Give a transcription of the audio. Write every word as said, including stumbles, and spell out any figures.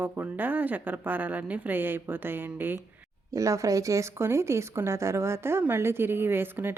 పోకుండా చక్కెర పారాలన్నీ ఫ్రై అయిపోతాయండి. ఇలా ఫ్రై చేసుకొని తీసుకున్న తర్వాత మళ్ళీ తిరిగి వేసుకునే.